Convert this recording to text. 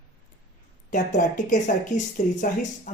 त्या त्राटिकेसारखी स्त्रीचाही.